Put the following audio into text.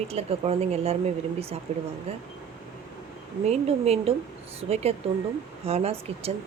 வீட்டில் இருக்க குழந்தைங்க எல்லாருமே விரும்பி சாப்பிடுவாங்க. மீண்டும் மீண்டும் சுவைக்க தூண்டும் ஹானாஸ் கிச்சன்.